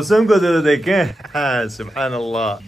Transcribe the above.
को जरा देखें। हाँ, सुभान अल्लाह।